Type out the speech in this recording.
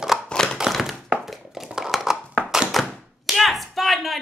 Yes, 5.99.